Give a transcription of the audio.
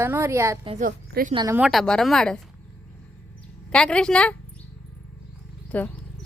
નો રહ્યા. જો કૃષ્ણને મોટા બા રમાડે છે. કા કૃષ્ણ? જો.